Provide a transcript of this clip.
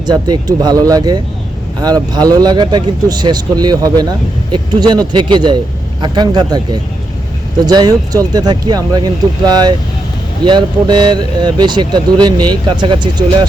যাতে একটু ভালো লাগে। আর ভালো লাগাটা কিন্তু শেষ করলেই হবে না, একটু যেন থেকে যায়, আকাঙ্ক্ষা থাকে। তো যাই হোক, চলতে থাকি। আমরা কিন্তু প্রায় এয়ারপোর্টের বেশি একটা দূরে নেই, কাছাকাছি চলে।